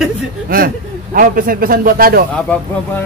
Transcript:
Nah, apa pesan-pesan buat Ado? Apa?